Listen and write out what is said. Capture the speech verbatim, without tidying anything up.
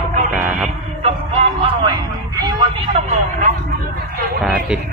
ปลาครับ กับความอร่อยที่วันนี้ต้องลองครับ ปลาติด